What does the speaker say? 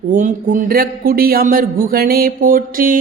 ஓம் குன்றக்குடி அமர் குகனே போற்றி.